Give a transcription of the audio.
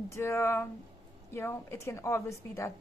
You know, it can always be that